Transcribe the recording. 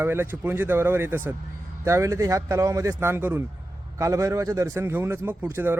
ज्यावेळेला चिपळूणच्या दौऱ्यावर येत असत त्यावेळेला ते ह्याच तलावामध्ये स्नान करून कालभैरवाचे दर्शन घेऊनच मग पुढच्या दौऱ्यावर.